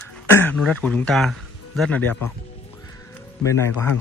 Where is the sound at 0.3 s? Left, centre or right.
Centre.